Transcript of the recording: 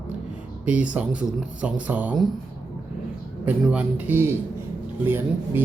ปี 2022 เป็นวันที่เหรียญ